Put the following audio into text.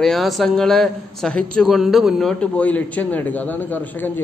പ്രയാസങ്ങളെ സഹിച്ചുകൊണ്ട് മുന്നോട്ട് പോയി ലക്ഷ്യം നേടുക, അതാണ് കർഷകൻ.